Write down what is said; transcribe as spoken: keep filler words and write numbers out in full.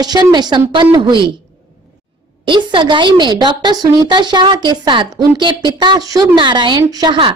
में संपन्न हुई। इस सगाई में डॉक्टर सुनीता शाह के साथ उनके पिता शुभ नारायण शाह।